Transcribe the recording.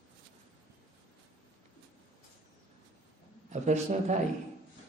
આ પ્રશ્ન થાય.